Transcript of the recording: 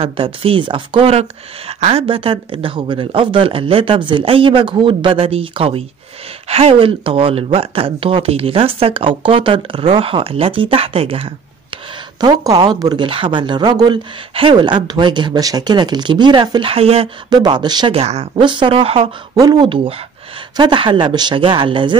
عن تنفيذ أفكارك. عامة أنه من الأفضل أن لا تبذل أي مجهود بدني قوي. حاول طوال الوقت أن تعطي لنفسك أوقاتا الراحة التي تحتاجها. توقعات برج الحمل للرجل: حاول أن تواجه مشاكلك الكبيرة في الحياة ببعض الشجاعة والصراحة والوضوح، فتحلى بالشجاعة اللازمة.